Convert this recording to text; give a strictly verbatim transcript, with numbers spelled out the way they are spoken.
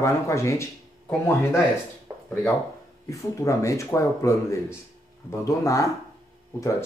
Com a gente como uma renda extra, tá legal? E futuramente, qual é o plano deles? Abandonar o tradicional.